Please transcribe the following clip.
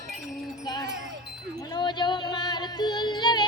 तुका. मनोजवं मारुतुल्य.